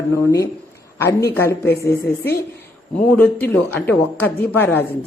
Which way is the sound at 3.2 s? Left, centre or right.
Centre.